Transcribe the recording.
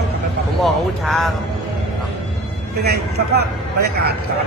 ผมออกอาวุธช้าครับ เป็นไงสภาพบรรยากาศสนาม